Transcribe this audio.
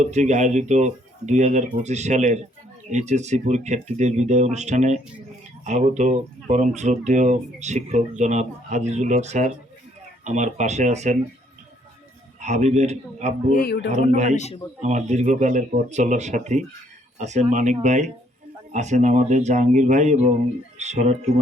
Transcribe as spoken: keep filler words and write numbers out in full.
কর্তৃক আয়োজিত দুই হাজার পঁচিশ সালের এইচএসসি পরীক্ষার্থীদের বিদায় অনুষ্ঠানে আগত পরম শ্রদ্ধেয় শিক্ষক জনাব আজিজুল হক স্যার, আমার পাশে আছেন হাবিবের আব্বু হারুন ভাই, আমার দীর্ঘকালের পথ চলার সাথী আছেন মানিক ভাই, আছেন আমাদের জাহাঙ্গীর ভাই এবং শরৎ কুমার।